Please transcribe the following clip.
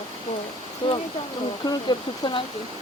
없고, 그럼 좀 그럴 게 불편하지.